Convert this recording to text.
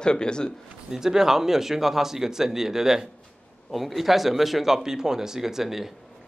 特别是你这边好像没有宣告它是一个阵列，对不对？我们一开始有没有宣告 B point 是一个阵列？